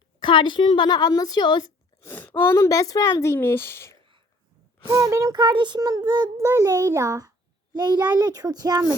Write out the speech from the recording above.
Kardeşimin bana anlatıyor. O onun best friend'iymiş. He, benim kardeşimin adı da Leyla. Leyla ile çok iyi anlaşıyoruz.